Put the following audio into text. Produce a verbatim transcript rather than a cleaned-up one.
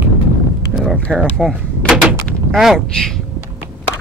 A little careful. Ouch!